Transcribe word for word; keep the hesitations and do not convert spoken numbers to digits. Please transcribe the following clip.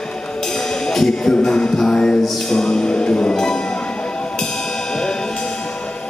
Keep the vampires from your door.